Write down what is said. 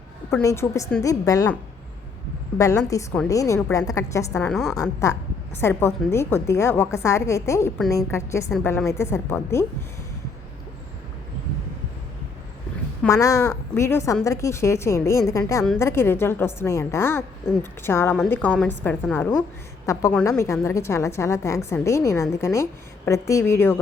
ఇప్పుడు నేను చూపిస్తుంది బెల్లం. బెల్లం తీసుకోండి. నేను ఇప్పుడు ఎంత కట్ చేస్తున్నానో అంత సరిపోతుంది. కొద్దిగా ఒకసారికి అయితే ఇప్పుడు నేను కట్ చేసిన బెల్లం అయితే సరిపోద్ది. మన వీడియోస్ అందరికీ షేర్ చేయండి, ఎందుకంటే అందరికీ రిజల్ట్ వస్తున్నాయంట. చాలామంది కామెంట్స్ పెడుతున్నారు. తప్పకుండా మీకు అందరికీ చాలా చాలా thanks అండి. నేను అందుకనే ప్రతి వీడియో.